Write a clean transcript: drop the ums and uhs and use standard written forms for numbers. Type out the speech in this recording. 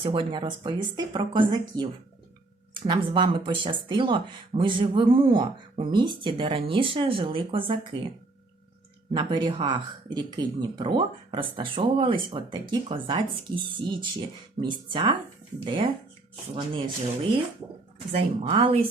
Сьогодні розповісти про козаків. Нам з вами пощастило, ми живемо у місті, де раніше жили козаки. На берегах ріки Дніпро розташовувались от такі козацькі січі, місця, де вони жили, займались.